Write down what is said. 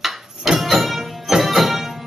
(no speech)